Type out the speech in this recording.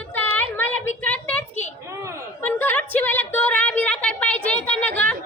तर मला बी कळतेच की, पण घरात शिवायला दोरा बिरा काय पाहिजे का ना ग?